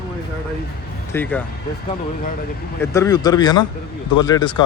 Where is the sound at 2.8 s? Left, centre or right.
Centre.